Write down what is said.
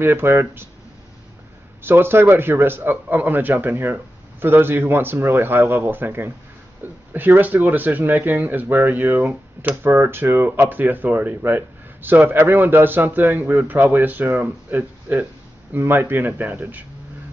NBA player. So let's talk about heuristics. I'm going to jump in here. For those of you who want some really high-level thinking. Heuristical decision-making is where you defer to up the authority, right? So if everyone does something, we would probably assume it might be an advantage.